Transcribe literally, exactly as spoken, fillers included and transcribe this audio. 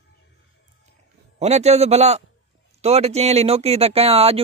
هن چيس ڀلا تو وٽ چيائين هلي نوڪري ته ڪيان اڄ.